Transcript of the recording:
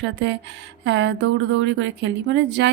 সাথে দৌড়োদৌড়ি করে খেলি, মানে যাই।